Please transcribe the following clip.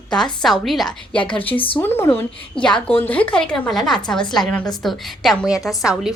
आता सावलीला या घरची सून म्हणून या गोंधळ कार्यक्रमाला नाचावंच लागणार असतं. त्यामुळे आता सावली.